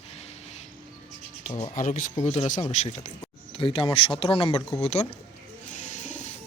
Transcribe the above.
তো আরও কিছু কবুতর আছে, আমরা সেটা দেখব। তো এটা আমার 17 নম্বর কবুতর।